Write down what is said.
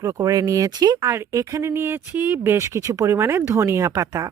করে নিয়েছি। আর এখানে নিয়েছি বেশ কিছু পরিমাণে ধনিয়া পাতা।